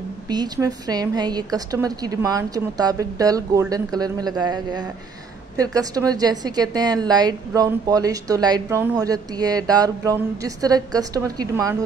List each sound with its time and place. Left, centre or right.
0.3 s a woman's voice: centre